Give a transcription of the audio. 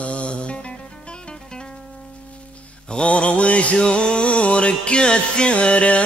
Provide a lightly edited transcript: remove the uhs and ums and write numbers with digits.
Ɣur-wet ur kkat ara,